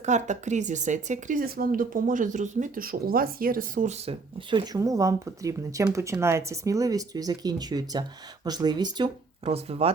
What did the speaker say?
Карта кризиса. І цей кризис вам допоможе зрозуміти, що у вас є ресурси. Ось чому вам потрібно. Чим починається сміливістю і закінчується можливістю розвивати.